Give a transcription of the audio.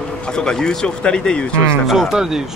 あ、そうか、優勝2人で優勝したから。そう、2人で優勝。